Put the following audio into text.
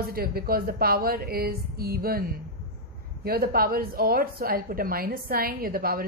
Positive because the power is even. Here the power is odd, so I'll put a minus sign. Here the power